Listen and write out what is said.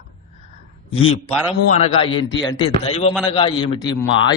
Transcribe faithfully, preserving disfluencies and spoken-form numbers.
ఈ పరము అనగా ఏంటి అంటే దైవమనగా ఏమిటి, మాయ.